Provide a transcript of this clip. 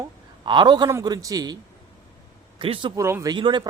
ఆరోహణం గురించి క్రీస్తుపూర్వం 1000లోనే.